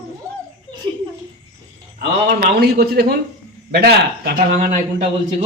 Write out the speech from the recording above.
আমার মামুনি কি করছে দেখুন, বেটা কাটা ভাঙা নাই কোনটা বলছে গো।